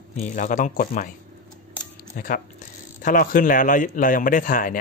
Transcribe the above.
นี่เราก็ต้องกดใหม่ นะครับ ถ้าเราขึ้นแล้วเรายังไม่ได้ถ่ายเนี่ย